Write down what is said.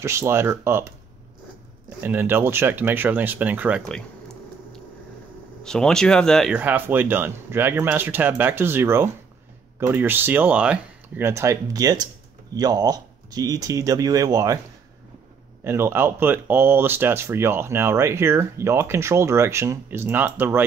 Slider up and then double check to make sure everything's spinning correctly. So once you have that, you're halfway done. Drag your master tab back to 0. Go to your CLI. You're going to type get yaw, Getway, and it'll output all the stats for yaw. Now right here, yaw control direction is not the right